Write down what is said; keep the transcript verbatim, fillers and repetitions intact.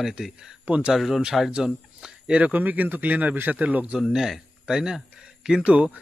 পঞ্চাশ জন ষাট জন এরকমই কিন্তু ক্লিনার ভিসাতে লোকজন নেয়, তাই না? কিন্তু।